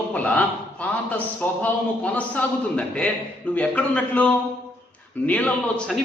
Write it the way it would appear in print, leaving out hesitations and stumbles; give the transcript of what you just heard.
లోపల పాత స్వభావము కొనసాగుతుందంటే నువ్వు ఎక్కడున్నట్లు? నీళ్ళల్లో.